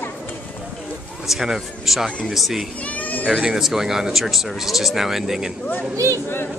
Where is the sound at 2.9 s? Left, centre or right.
Left.